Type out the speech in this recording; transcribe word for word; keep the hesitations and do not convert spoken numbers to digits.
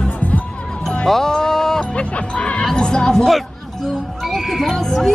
Ah! Alles klar, Achtung, aufgepasst.